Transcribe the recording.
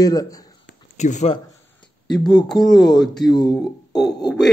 Che fa i boccolotti, o.